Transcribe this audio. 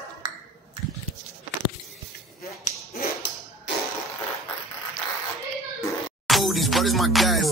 Oh, these brothers my guys.